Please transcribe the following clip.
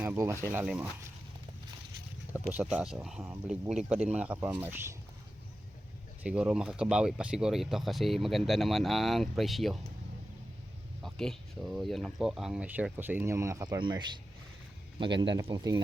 Bunga sa ilalim oh. Tapos sa taas oh, bulig-bulig pa din mga ka-farmers. Siguro makakabawi pa siguro ito kasi maganda naman ang presyo. Okay, so yun lang po ang share ko sa inyo mga ka-farmers. Maganda na pong tingnan.